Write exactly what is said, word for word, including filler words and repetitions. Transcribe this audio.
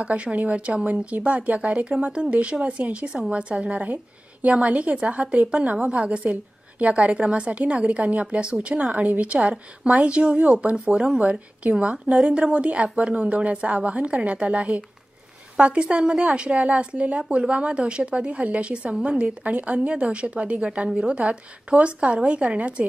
आकाशवाणीवरच्या मन की बात या कार्यक्रमातून देशवासियांशी संवाद साधणार आहे. या मालिकेचा हा त्रेपन्नावा भाग असेल. या कार्यक्रमासाठी नागरिकांनी आपल्या सूचना आणि विचार माय जीओव्ही ओपन फोरमवर किंवा नरेंद्र मोदी ॲपवर नोंदवण्याचं आवाहन करण्यात आलं आहे. पाकिस्तानमध्ये आश्रयाला असलेल्या पुलवामा दहशतवादी हल्ल्याशी संबंधित आणि अन्य दहशतवादी गटांविरोधात ठोस कारवाई करण्याचे.